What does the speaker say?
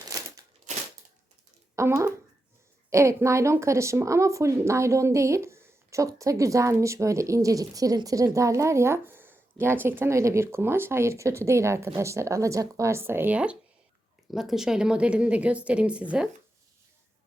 Ama evet, naylon karışımı ama full naylon değil. Çok da güzelmiş, böyle incecik tiril tiril derler ya. Gerçekten öyle bir kumaş. Hayır, kötü değil arkadaşlar. Alacak varsa eğer. Bakın şöyle modelini de göstereyim size.